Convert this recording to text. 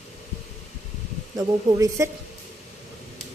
Đồ bu Purific.